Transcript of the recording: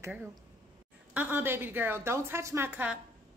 Girl. Uh-uh, baby girl. Don't touch my cup.